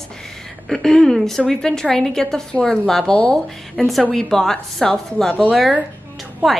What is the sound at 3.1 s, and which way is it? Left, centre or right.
Speech, left.